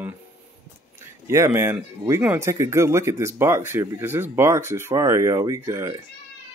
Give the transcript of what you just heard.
Yeah, man, we're going to take a good look at this box here because this box is fire, y'all. We got